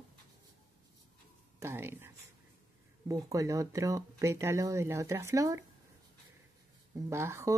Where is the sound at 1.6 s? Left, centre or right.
Centre.